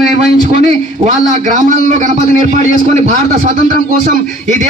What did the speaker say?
నిర్వహించుకొని వాళ్ళ గ్రామాల్లో గణపతిని ఏర్పాటు చేసుకొని భారత స్వాతంత్రం కోసం ఈ.